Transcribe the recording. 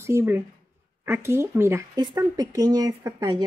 Posible. Aquí, mira, es tan pequeña esta talla.